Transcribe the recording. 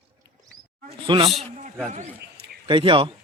શું નામ? રાજુ. કઈથી આવો?